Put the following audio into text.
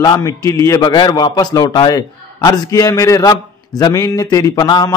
मिट्टी लिए बगैर वापस लौट आए। अर्ज किया, मेरे रब, ज़मीन ने तेरी पनाह।